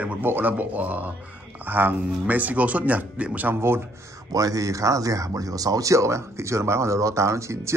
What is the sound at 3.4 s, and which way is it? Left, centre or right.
Speech, right.